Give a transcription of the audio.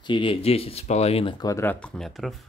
10,5 квадратных метров.